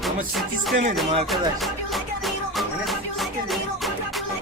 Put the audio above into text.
Ama süt istemedim arkadaşlar. Enes süt istedi.